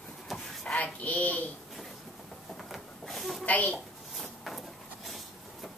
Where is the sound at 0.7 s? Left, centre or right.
Left.